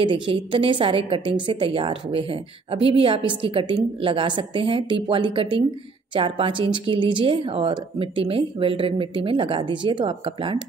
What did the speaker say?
ये देखिए इतने सारे कटिंग से तैयार हुए हैं। अभी भी आप इसकी कटिंग लगा सकते हैं। टीप वाली कटिंग 4-5 इंच की लीजिए और मिट्टी में, वेल ड्रेन मिट्टी में लगा दीजिए तो आपका प्लांट।